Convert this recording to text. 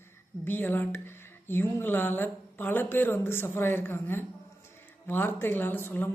Be alert. இவங்களால் பல பேர் வந்து சஃபர் ஆகியிருக்காங்க. வார்த்தைகளால் சொல்ல.